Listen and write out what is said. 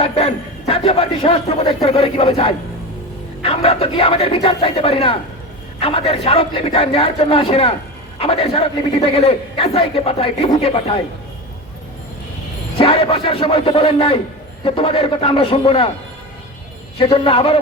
রাখবেন, জাতীয় পার্টি স্বরাষ্ট্র উপদেষ্টার ঘরে কিভাবে যায়? আমরা তো গিয়ে আমাদের বিচার চাইতে পারি না, আমাদের স্মারকলিপিটা নেওয়ার জন্য আসে না। আমাদের স্মারকলিপি দিতে গেলে এসআই কে পাঠায়, ডিসি কে পাঠায়। চেয়ারে বসার সময় তো বলেন নাই যে তোমাদের কথা আমরা শুনবো না। সেজন্য আবারও।